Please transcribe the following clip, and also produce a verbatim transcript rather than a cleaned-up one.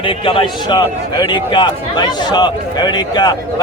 বাইশশো এডিকা বাইশশো এডিকা।